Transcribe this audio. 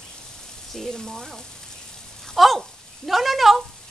See you tomorrow. Oh, no, no, no.